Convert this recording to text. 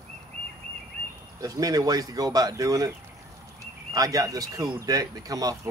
There's many ways to go about doing it. I got this cool deck that come off of a